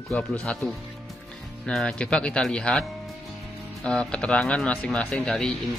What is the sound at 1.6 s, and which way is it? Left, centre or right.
Speech, centre.